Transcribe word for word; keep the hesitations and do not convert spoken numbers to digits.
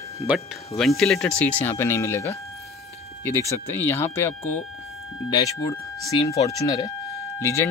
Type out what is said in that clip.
But ventilated seats यहाँ पे नहीं मिलेगा। ये देख सकते हैं यहाँ पे आपको डैशबोर्ड सेम फॉर्च्यूनर है, लीजेंड।